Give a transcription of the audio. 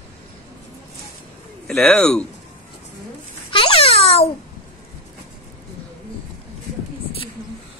Hello. Hello.